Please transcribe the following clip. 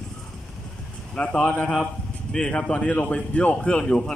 และตอนนะครับนี่ครับตอนนี้ลงไปโยกเครื่องอยู่ข้าง